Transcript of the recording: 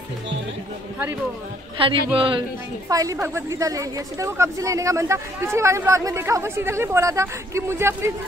हरि बोल हरि बोल। फाइनली भगवत गीता ले लिया। शीतल को कब से लेने का मन था, पिछले वाले ब्लॉग में देखा होगा शीतल ने बोला था कि मुझे अपनी।